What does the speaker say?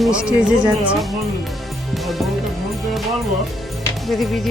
মিষ্টি হয়ে যাচ্ছে। যদি ভিডিও।